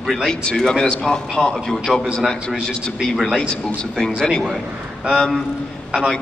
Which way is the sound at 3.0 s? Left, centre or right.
Centre.